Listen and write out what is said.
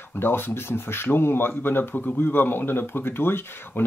Und da auch so ein bisschen verschlungen, mal über eine Brücke rüber, mal unter einer Brücke durch. Und